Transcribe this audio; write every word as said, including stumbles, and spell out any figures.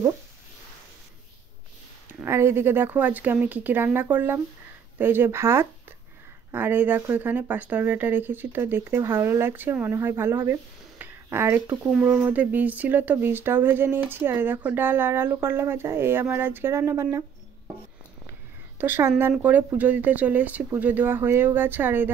আর এইদিকে দেখো আজকে আমি কি কি রান্না করলাম। তো এই যে ভাত, আর এই দেখো এখানে পাঁচ তরকারিটা রেখেছি, তো দেখতে ভালো লাগছে, মনে হয় ভালো হবে। আর একটু কুমড়োর মধ্যে বীজ ছিল, তো বীজটাও ভেজে নিয়েছি। আর এই দেখো ডাল আর আলু করলা ভাজা, এই আমার আজকে রান্না বান্না। তো সন্ধান করে পুজো দিতে চলে এসেছি, পুজো দেওয়া হয়েও গেছে। আর এই।